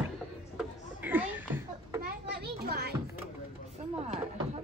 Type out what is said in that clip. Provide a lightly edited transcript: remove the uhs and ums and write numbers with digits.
Let me drive. Summer.